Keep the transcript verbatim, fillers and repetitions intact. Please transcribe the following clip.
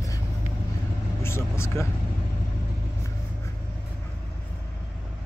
Уч запаска.